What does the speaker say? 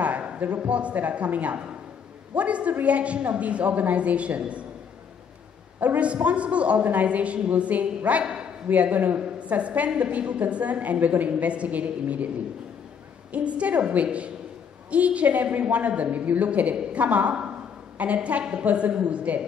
The reports that are coming out. What is the reaction of these organizations? A responsible organization will say, right, we are going to suspend the people concerned and we're going to investigate it immediately. Instead of which, each and every one of them, if you look at it, come out and attack the person who's dead.